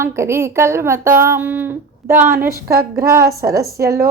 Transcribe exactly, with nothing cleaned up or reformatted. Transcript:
కరీకల్మతాం దానిష్కగ్రా సరస్యలో.